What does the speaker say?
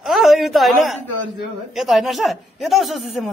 यो त होइन, यो त होइन रहेछ, यो त सोच्दैछु म।